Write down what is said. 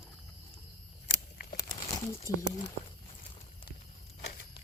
ไม่จีเนาะ